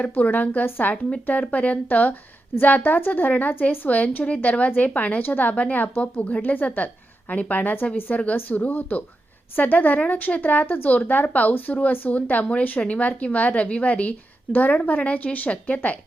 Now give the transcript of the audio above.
पूर्णांक 60 मीटरपर्यंत जाताच धरणाचे स्वयंचलित दरवाजे पाण्याच्या दाबाने आपोआप उघडले जातात आणि पाण्याचा विसर्ग सुरू होतो. सध्या धरण क्षेत्रात जोरदार पाऊस सुरू असून त्यामुळे शनिवार किंवा रविवारी धरण भरण्याची शक्यता आहे.